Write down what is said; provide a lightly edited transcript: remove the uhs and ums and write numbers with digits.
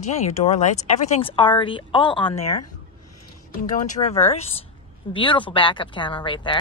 Yeah, your door lights, everything's already all on there. You can go into reverse. Beautiful backup camera right there.